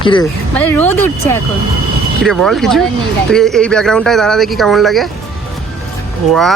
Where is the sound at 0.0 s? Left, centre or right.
Centre.